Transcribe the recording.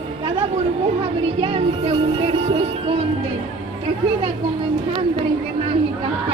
Cada burbuja brillante un verso esconde, tejida con enjambres de mágicas.